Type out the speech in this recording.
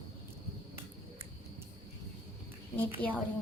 นิดเดียว